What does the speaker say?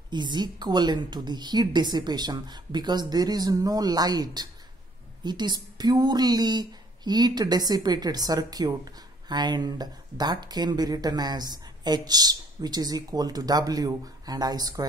Is equivalent to the heat dissipation because there is no light. It is purely heat dissipated circuit, and that can be written as H, which is equal to W and I square.